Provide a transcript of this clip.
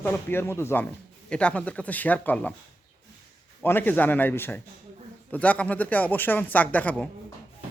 তাহলে পিওর মধু জমে। এটা আপনাদের কাছে শেয়ার করলাম, অনেকে জানে না এই বিষয়ে। তো যাক, আপনাদেরকে অবশ্যই এখন চাক দেখাবো।